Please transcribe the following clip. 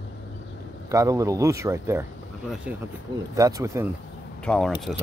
Got a little loose right there. That's what I said, how to pull it. That's within tolerances.